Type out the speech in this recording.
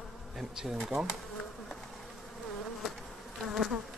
Emptied and gone.